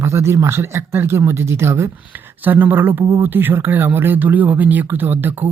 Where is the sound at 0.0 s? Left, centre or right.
Right.